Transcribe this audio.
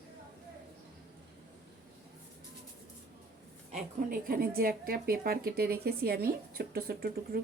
এখন এখানে যে একটা পেপার কেটে রেখেছি আমি ছোট্ট ছোট্ট টুকরো।